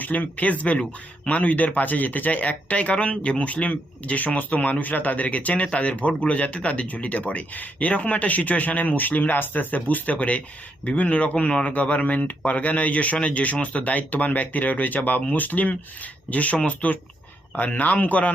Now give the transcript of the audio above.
মুসলিম face value মানুষদের পাশে যেতে চায়। একটাই কারণ যে মুসলিম যে সমস্ত মানুষরা তাদেরকে চেনে, তাদের ভোটগুলো যাতে তাদের ঝুলিতে পড়ে। এরকম একটা সিচুয়েশানে মুসলিমরা আস্তে আস্তে বুঝতে পারে বিভিন্ন রকম নন গভর্নমেন্ট অর্গানাইজেশনের যে সমস্ত দায়িত্ববান ব্যক্তিরা রয়েছে বা মুসলিম যে সমস্ত নাম করা।